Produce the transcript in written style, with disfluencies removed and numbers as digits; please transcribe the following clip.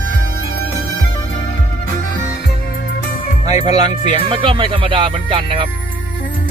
ให้พลังเสียงมันก็ไม่ธรรมดาเหมือนกันนะครับ